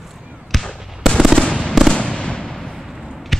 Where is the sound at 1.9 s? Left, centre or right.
Left.